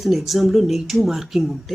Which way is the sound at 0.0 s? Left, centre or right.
Centre.